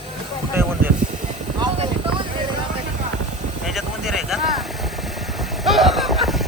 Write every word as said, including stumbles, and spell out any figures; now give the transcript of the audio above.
कुठे आहे उंदीर? ह्याच्यात उंदीर आहे का?